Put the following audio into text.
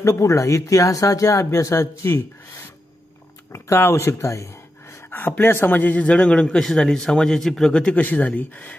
पुढला, इतिहासाच्या अभ्यासाची का आवश्यकता आहे? आपल्या समाजाची जडणघडण कशी झाली, समाजाची प्रगती कशी झाली?